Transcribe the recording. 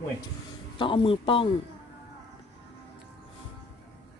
ต้องเอามือป้อง